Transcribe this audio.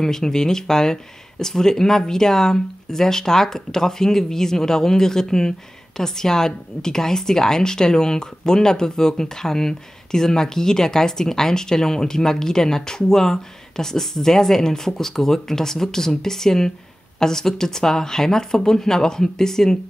Mich ein wenig, weil es wurde immer wieder sehr stark darauf hingewiesen oder rumgeritten, dass ja die geistige Einstellung Wunder bewirken kann, diese Magie der geistigen Einstellung und die Magie der Natur, das ist sehr, sehr in den Fokus gerückt und das wirkte so ein bisschen, also es wirkte zwar heimatverbunden, aber auch ein bisschen.